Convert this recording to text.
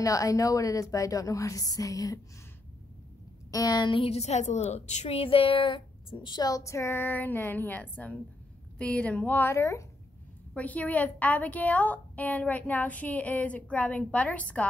I know what it is, but I don't know how to say it. And he just has a little tree there, some shelter, and then he has some feed and water. Right here we have Abbigale, and right now she is grabbing butterscotch.